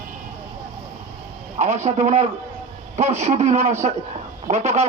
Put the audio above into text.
আমার সাথে ওনার পরশু দিন ওনার সাথে গতকাল।